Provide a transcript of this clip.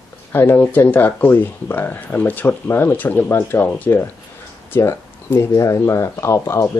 ហើយនឹងចេញទៅអាគុយបាទហើយមួយឈុតមកមួយឈុតខ្ញុំបានចងជានេះវាហើយមកប្រអប់ប្រអប់។